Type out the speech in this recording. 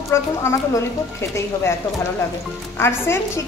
প্রথম আমাকে ললিপপ খেতেই হবে, এত ভালো লাগে। আর সেম।